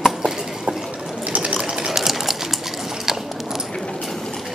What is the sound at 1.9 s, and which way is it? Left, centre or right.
Sewing machine, centre.